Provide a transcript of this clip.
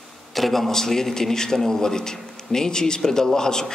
Trebamo slijediti, ništa ne uvoditi. Ne ići ispred Allaha.